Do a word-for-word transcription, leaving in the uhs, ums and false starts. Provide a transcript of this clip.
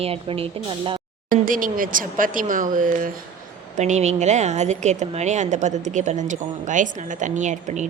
Add பண்ணிவிட்டு நல்லா வந்து நீங்கள் சப்பாத்தி மாவு பிணைவீங்களே, அதுக்கேற்ற மாதிரி அந்த பதத்துக்கே பிணைஞ்சிக்கோங்க காய்ஸ். நல்லா தண்ணி ஆட் பண்ணி.